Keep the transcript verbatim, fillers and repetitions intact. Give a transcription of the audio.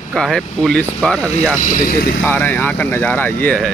का है पुलिस पर। अभी आपको देखिए दिखा रहे हैं यहाँ का नज़ारा ये है।